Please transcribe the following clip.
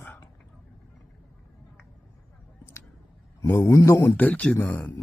뭐 운동은 될지는.